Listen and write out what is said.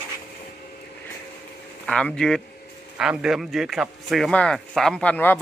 อาร์มยืด อาร์มเดิมยืดครับซื้อมา3,000ว่า